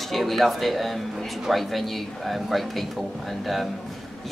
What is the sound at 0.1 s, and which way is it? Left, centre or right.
Speech, centre.